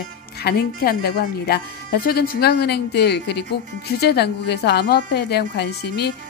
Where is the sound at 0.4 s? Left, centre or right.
Left.